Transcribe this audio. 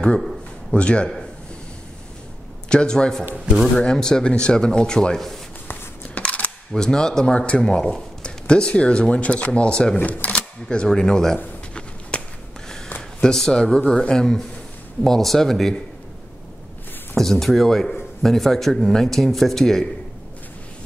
Group was Jed. Jed's rifle, the Ruger M77 Ultralight, was not the Mark II model. This here is a Winchester Model 70. You guys already know that. This Ruger M Model 70 is in 308, manufactured in 1958.